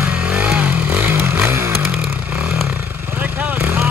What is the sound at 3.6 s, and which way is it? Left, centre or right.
Vehicle, centre.